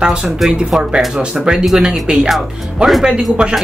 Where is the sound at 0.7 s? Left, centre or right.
Centre.